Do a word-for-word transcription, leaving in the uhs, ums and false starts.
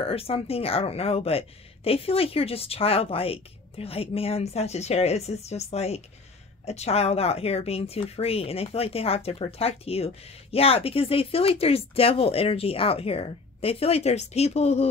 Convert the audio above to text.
Or something. I don't know, but they feel like you're just childlike. They're like, man, Sagittarius is just like a child out here being too free, and they feel like they have to protect you. Yeah, because they feel like there's devil energy out here. They feel like there's people who